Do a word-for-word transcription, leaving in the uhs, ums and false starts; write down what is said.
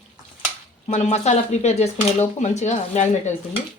మనం మసాలా ప్రిపేర్ చేసుకునే లోపు మంచిగా మ్యాగ్నేట్ అవుతుంది.